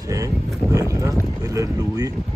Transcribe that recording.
Sì, quella è lui.